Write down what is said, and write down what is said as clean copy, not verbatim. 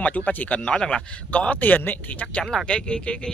Mà chúng ta chỉ cần nói rằng là có tiền ấy thì chắc chắn là cái.